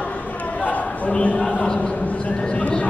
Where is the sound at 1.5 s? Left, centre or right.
Left.